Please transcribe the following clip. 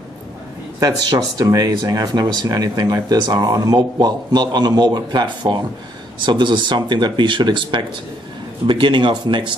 That's just amazing. I've never seen anything like this on a mobile, well, not on a mobile platform. So this is something that we should expect the beginning of next